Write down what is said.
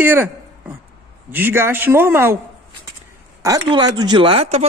Desgaste normal. A do lado de lá tava